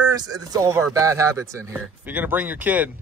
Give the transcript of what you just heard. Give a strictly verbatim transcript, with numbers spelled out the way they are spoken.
It's all of our bad habits in here. If you're gonna bring your kid,